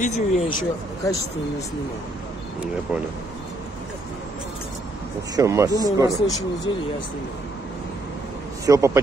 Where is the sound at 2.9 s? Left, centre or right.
Centre.